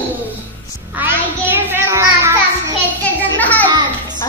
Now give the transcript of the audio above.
I give her lots of kisses and hugs.